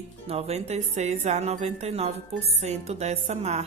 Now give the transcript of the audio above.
96 a 99% dessa marca.